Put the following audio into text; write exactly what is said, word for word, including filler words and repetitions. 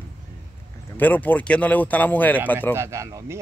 Pero ¿por qué no le gustan las mujeres, patrón?